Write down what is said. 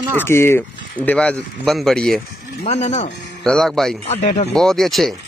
इसकी डिवाइस बंद पड़ी है। रज़ाक भाई बहुत ही अच्छे।